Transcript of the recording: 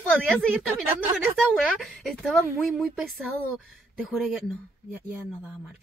Podía seguir caminando con esa weá. Estaba muy, muy pesado. Te juro que no, ya no daba mal.